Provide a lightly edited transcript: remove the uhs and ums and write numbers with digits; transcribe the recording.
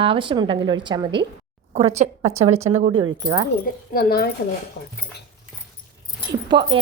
ആവശ്യമുണ്ടെങ്കിൽ ഒഴിച്ചാൽ മതി. കുറച്ച് പച്ചവെളിച്ചെണ്ണ കൂടി ഒഴിക്കുക. ഇത് നന്നായിട്ടൊന്ന് കുഴക്കണം. ഇപ്പോൾ.